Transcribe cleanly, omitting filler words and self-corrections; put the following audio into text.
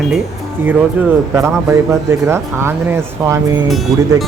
అండి. ఈరోజు పెడన బైపాస్ దగ్గర ఆంజనేయ స్వామి గుడి దగ్గర.